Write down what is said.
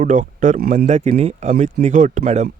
Doctor Mandakini Amit Nighot madam.